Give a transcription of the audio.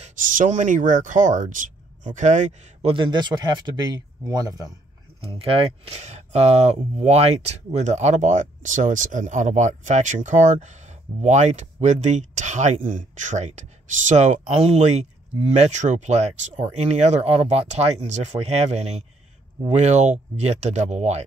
So many rare cards, okay? Well, then this would have to be one of them, okay? White with the Autobot, so it's an Autobot faction card. White with the Titan trait. So only Metroplex or any other Autobot Titans, if we have any, will get the double white.